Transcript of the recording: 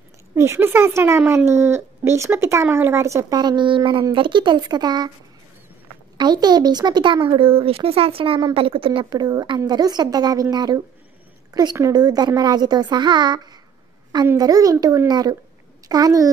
విష్ణు సహస్రనామాన్ని భీష్మ పితామహుల వారు చెప్పారని మనందరికీ తెలుసు కదా. అయితే భీష్మ పితామహుడు విష్ణు సహస్రనామం పలుకుతున్నప్పుడు అందరూ శ్రద్ధగా విన్నారు. కృష్ణుడు ధర్మరాజుతో సహా అందరూ వింటూ ఉన్నారు. కానీ